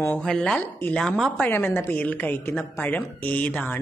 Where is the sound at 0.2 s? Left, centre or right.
Centre.